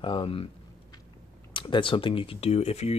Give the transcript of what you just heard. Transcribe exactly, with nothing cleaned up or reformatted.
Um, that's something you could do if you're